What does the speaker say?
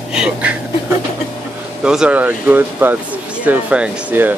Look. Those are good, but still thanks, yeah.